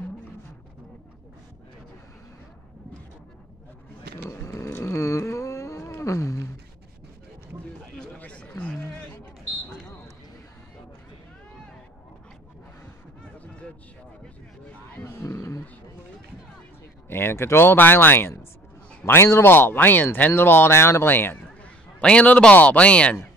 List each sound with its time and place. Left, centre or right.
4.3 s a sound: left
8.2 s a sound: centre
15.0 s roaring cats: left
17.1 s speech: left
19.0 s a man's voice: left
19.4 s speech: left
22.0 s speech: centre